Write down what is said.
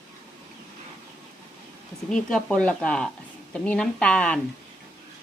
ก็สิมีเกลือป่นแล้วก็จะมีน้ำตาล